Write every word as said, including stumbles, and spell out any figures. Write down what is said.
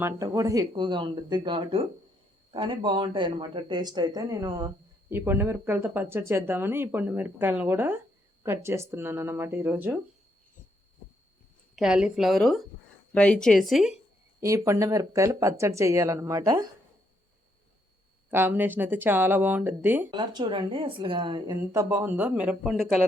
మంట కూడా ఎక్కువగా ఉండుద్ది ఘాటు, కానీ బాగుంటాయి అన్నమాట టేస్ట్ అయితే. నేను ఈ పండు మిరపకాయలతో పచ్చడి చేద్దామని ఈ పండు మిరపకాయలను కూడా కట్ చేస్తున్నాను అన్నమాట. ఈరోజు క్యాలీఫ్లవరు ఫ్రై చేసి ఈ పండు మిరపకాయలు పచ్చడి చేయాలన్నమాట. కాంబినేషన్ అయితే చాలా బాగుంటుంది. కలర్ చూడండి అసలు ఎంత బాగుందో, మిరప్పండు కలర్.